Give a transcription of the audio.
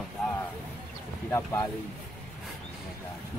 Ah, tira palo y.